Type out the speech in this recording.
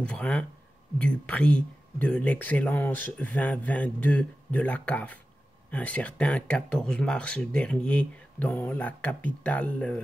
Souverain du prix de l'excellence 2022 de la CAF. Un certain 14 mars dernier, dans la capitale.